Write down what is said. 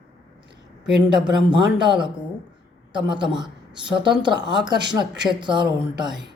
పిండ బ్రహ్మాండాలకు తమ తమ స్వతంత్ర ఆకర్షణ క్షేత్రాలు ఉంటాయి.